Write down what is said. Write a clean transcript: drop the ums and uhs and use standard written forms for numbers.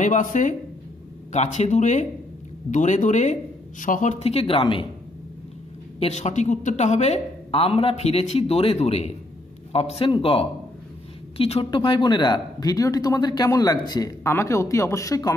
বাসে, কাছে দূরে, দূরে দূরে, শহর থেকে গ্রামে। এর সঠিক উত্তরটা হবে আমরা ফিরেছি দৌড়ে দৌড়ে, অপশন গ। কি ছোট্ট ভাই বোনেরা, ভিডিওটি তোমাদের কেমন লাগছে আমাকে অতি অবশ্যই।